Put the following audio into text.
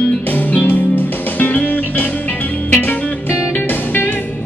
(no speech)